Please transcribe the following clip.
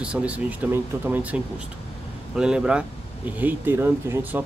Descrição desse vídeo também totalmente sem custo. Vale lembrar e reiterando que a gente só